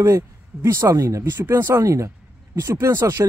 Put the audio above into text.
Wê 20 sal nîne, 25 sal nîne. 25 sal.